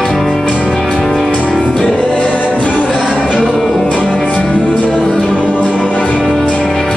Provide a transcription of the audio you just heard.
Where could I go but to the Lord?